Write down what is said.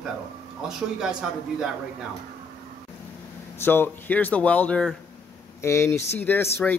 Pedal. I'll show you guys how to do that right now. So here's the welder, and you see this right